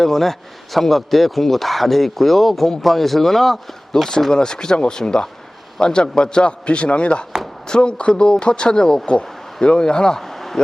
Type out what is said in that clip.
에어컨에 삼각대 공구 다 돼 있고요. 곰팡이 슬거나 녹슬거나 스퀴장 없습니다. 반짝반짝 빛이 납니다. 트렁크도 터치한 적 없고 이런 게 하나.